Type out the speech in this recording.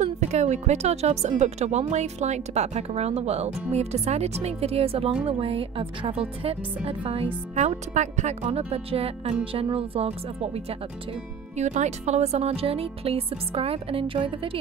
Month ago, we quit our jobs and booked a one-way flight to backpack around the world. We have decided to make videos along the way of travel tips, advice, how to backpack on a budget, and general vlogs of what we get up to. If you would like to follow us on our journey, please subscribe and enjoy the video.